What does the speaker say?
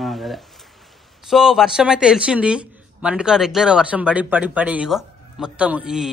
అదే. సో వర్షం అయితే తెలిసింది మన ఇంటికాడ రెగ్యులర్గా వర్షం పడి పడి పడి ఇగో మొత్తం ఈ.